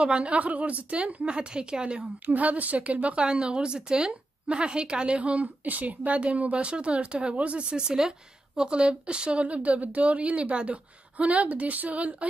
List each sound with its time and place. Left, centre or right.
0.0 s a woman's voice: right
2.2 s speech: right
3.2 s a woman's voice: right
7.7 s a woman's voice: centre; by 12.3 s right